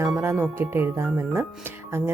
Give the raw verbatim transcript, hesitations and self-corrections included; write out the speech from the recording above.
Camera നോക്കിയിട്ട് എഴുതാമെന്ന്. അങ്ങനെ.